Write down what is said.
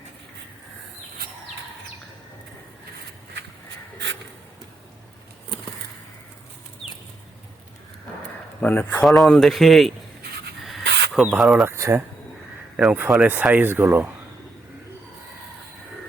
মানে ফলন দেখেই খুব ভালো লাগছে এবং ফলের সাইজগুলো।